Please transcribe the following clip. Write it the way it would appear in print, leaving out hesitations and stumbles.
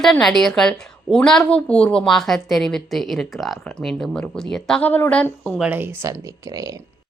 நடிகர்கள் உணர்வு பூர்வமாக தெரிவித்து இருக்கிறார்கள். மீண்டும் ஒரு புதிய தகவலுடன் உங்களை சந்திக்கிறேன்.